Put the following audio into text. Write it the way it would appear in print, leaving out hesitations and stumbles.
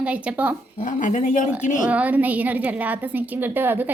കഴിച്ചപ്പോൾ നല്ല നെയ്യോടെ ഇരിക്കണേ. ഒരു നെയ്യിനൊരു വല്ലാത്ത സ്നിക്കും കിട്ടും. അത്.